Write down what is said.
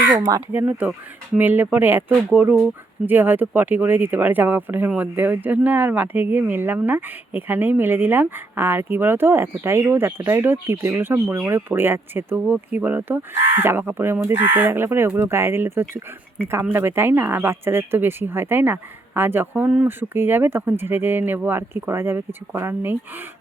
মাঠে জানো তো মেললে পরে এত গরু যে হয়তো পটি করে দিতে পারে জামা কাপড়ের মধ্যে, ওই জন্য আর মাঠে গিয়ে মেললাম না, এখানেই মেলে দিলাম। আর কি বলতো, এতটাই রোদ, এতটাই রোদ, পিঁপড়েগুলো সব মরে মরে পড়ে যাচ্ছে। তবুও কী বলতো, জামা কাপড়ের মধ্যে পিঁপড়ে থাকলে পরে ওগুলো গায়ে দিলে তো কামড়াবে, তাই না? আর বাচ্চাদের তো বেশি হয়, তাই না? আর যখন শুকিয়ে যাবে তখন ঝেড়ে ঝেড়ে নেবো, আর কি করা যাবে, কিছু করার নেই।